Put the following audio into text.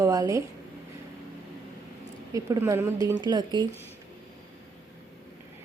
ఇప్పుడు మనము దీంట్లోకి.